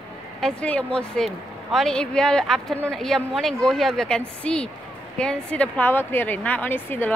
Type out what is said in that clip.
Actually almost same. Only if we are afternoon, yeah, morning go here, we can see the flower clearly. Now only see the